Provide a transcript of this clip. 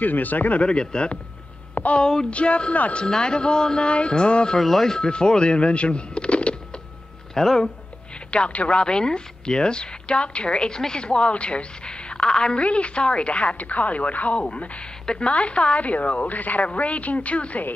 Excuse me a second, I better get that. Oh, Jeff, not tonight of all nights. Oh, for life before the invention. Hello? Dr. Robbins? Yes? Doctor, it's Mrs. Walters. I'm really sorry to have to call you at home, but my 5-year-old has had a raging toothache.